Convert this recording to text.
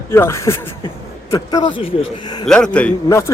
Ja. Teraz już wiesz. Lertej. Na